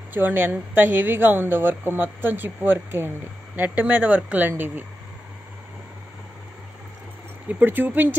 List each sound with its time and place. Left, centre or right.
0.1 s a woman's voice: right
7.4 s a woman's voice: right